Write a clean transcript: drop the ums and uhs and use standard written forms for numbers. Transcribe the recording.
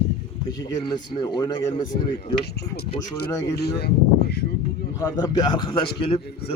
Teke gelmesini, oyuna gelmesini bekliyor. Kuş oyuna geliyor. Yukarıdan bir arkadaş gelip.